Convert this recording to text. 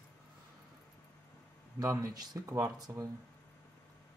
Данные часы кварцевые.